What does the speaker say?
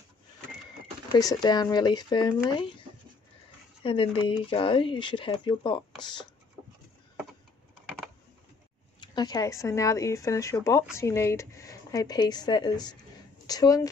Press it down really firmly, and then there you go, you should have your box. Okay, so now that you've finished your box, you need a piece that is 2